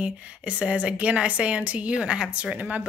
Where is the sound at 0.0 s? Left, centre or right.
Centre.